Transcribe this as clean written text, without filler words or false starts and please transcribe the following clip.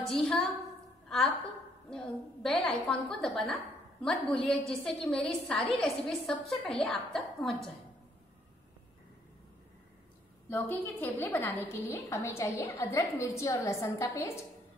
जी हाँ, आप bell icon को दबाना मत भूलिए, जिससे कि मेरी सारी रेसिपी सबसे पहले आप तक पहुंच जाए। लौकी के थेपले बनाने के लिए हमें चाहिए अदरक, मिर्ची और लहसुन का पेस्ट।